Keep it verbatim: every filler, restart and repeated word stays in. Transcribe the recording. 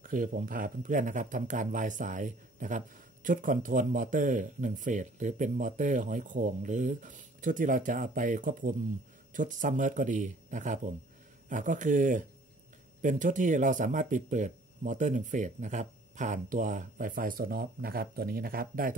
คือผมพาเพื่อนๆนะครับทำการวายสายนะครับ ชุด control มอเตอร์หนึ่งเฟสหรือเป็นมอเตอร์หอยโข่งหรือชุดที่เราจะเอาไปควบคุมชุด submerse ก็ดีนะครับผม อ่าก็คือ เป็นชุดที่เราสามารถปิดเปิดมอเตอร์หนึ่งเฟสนะครับผ่านตัว Wi-Fi Sonoff นะครับตัวนี้นะครับได้